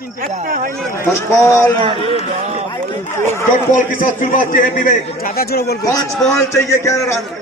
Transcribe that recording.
First ball, dot ball के साथ शुरुआत की है विवेक। 5 बॉल चाहिए 11 रन।